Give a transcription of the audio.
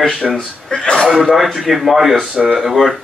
Questions. I would like to give Marius a word.